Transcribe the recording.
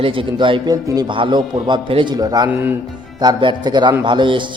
খেলেছে, কিন্তু আইপিএল তিনি ভালো প্রভাব ফেলেছিল, রান তার ব্যাট থেকে রান ভালো এসছে।